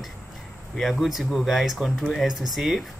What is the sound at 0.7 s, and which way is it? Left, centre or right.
Speech, centre.